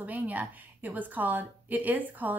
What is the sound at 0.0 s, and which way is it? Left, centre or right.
Speech, right.